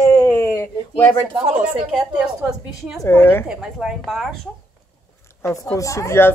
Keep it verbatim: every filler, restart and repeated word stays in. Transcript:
O Everton falou, você quer ter as suas bichinhas, pode É. ter, mas lá embaixo... Ela ficou se